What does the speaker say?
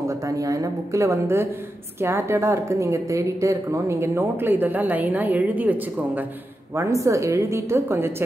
தனியாக. ஏன்னா புக்கில் வந்து ஸ்கேட்டர்டாக இருக்குது, நீங்கள் தேடிட்டே இருக்கணும். நீங்கள் நோட்டில் இதெல்லாம் லைனாக எழுதி வச்சுக்கோங்க. ஒன்ஸ் எழுதிட்டு கொஞ்சம் செக்.